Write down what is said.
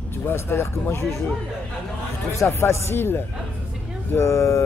Tu vois, c'est-à-dire que moi, je trouve ça facile de.